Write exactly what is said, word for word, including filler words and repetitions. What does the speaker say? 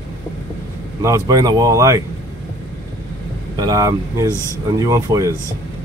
No, it's been a while, eh? But um, here's a new one for you.